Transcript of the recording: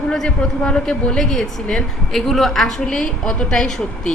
যে প্রথম আলোকে বলে গিয়েছিলেন এগুলো আসলেই অতটাই সত্যি।